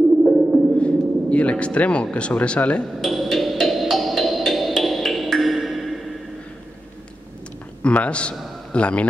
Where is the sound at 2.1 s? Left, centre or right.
Left.